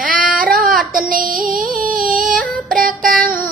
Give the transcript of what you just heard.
អារតនីព្រះកាំង។